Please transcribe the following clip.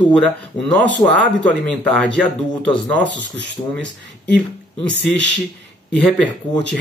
O nosso hábito alimentar de adulto, os nossos costumes, e insiste e repercute.